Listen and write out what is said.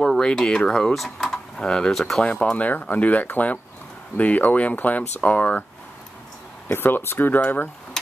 Radiator hose. There's a clamp on there. Undo that clamp. The OEM clamps are a Phillips screwdriver.